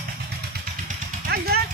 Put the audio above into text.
Kagak.